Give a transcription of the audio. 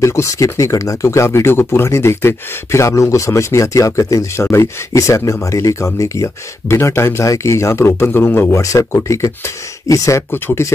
बिल्कुल स्किप नहीं करना, क्योंकि आप वीडियो को पूरा नहीं देखते, फिर आप लोगों को समझ नहीं आती, आप कहते हैं ज़ीशान भाई इस ऐप ने हमारे लिए काम नहीं किया। बिना टाइम ज़ाया किए यहाँ पर ओपन करूंगा व्हाट्सएप को, ठीक है। इस ऐप को छोटी सी।